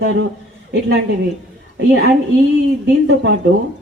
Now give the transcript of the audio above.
ఇట్లాంటివి. అండ్ ఈ దీంతో పాటు.